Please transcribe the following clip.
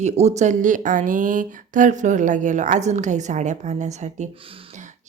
उचलली आणि थर्ड फ्लोअरला गेलो अजून काही साड्या पाहण्यासाठी.